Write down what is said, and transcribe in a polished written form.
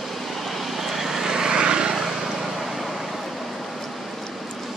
(no speech)